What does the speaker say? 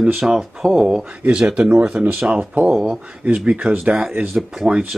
The South Pole is at the North and the South Pole is because that is the points.